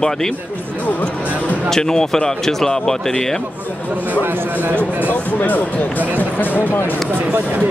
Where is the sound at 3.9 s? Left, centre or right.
Right.